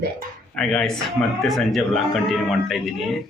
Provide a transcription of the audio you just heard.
Hi guys, ಮತ್ತೆ ಸಂಜೆ vlog continue ಮಾಡ್ತಾ ಇದ್ದೀನಿ.